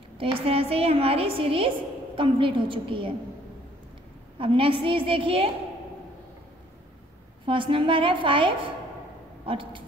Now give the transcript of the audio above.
तो इस तरह से ये हमारी सीरीज़ कंप्लीट हो चुकी है। अब नेक्स्ट सीरीज़ देखिए, फर्स्ट नंबर है 5 और।